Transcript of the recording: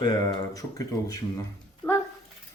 Ya çok kötü oldu şimdi. Bak.